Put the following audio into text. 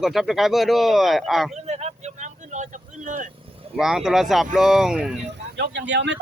กด subscriber ด้วยอ่ะ พื้นเลยครับยกน้ำขึ้นลอยจากพื้นเลย วางโทรศัพท์ลง ยกอย่างเดียวไม่